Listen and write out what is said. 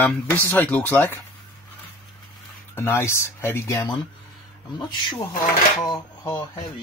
This is how it looks like. A nice heavy gammon. I'm not sure how heavy.